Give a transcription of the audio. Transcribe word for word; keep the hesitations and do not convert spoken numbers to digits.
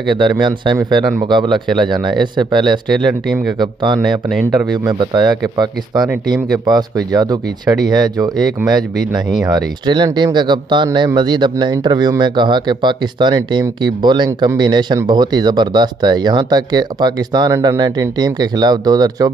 के दरमियान सेमीफाइनल मुकाबला खेला जाना है। इससे पहले ऑस्ट्रेलियन टीम के कप्तान ने अपने इंटरव्यू में बताया कि पाकिस्तानी टीम के पास कोई जादू की छड़ी है जो एक मैच भी नहीं हारी। ऑस्ट्रेलियन टीम के कप्तान ने मजीद अपने इंटरव्यू में कहा कि पाकिस्तानी टीम की बॉलिंग कम्बिनेशन बहुत ही ज़बरदस्त है। यहाँ तक कि पाकिस्तान under nineteen team के खिलाफ दो हज़ार चौबीस।